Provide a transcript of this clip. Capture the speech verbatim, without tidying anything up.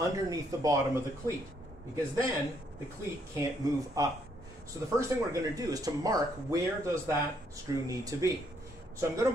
Underneath the bottom of the cleat, because then the cleat can't move up. So the first thing we're gonna do is to mark where does that screw need to be. So I'm gonna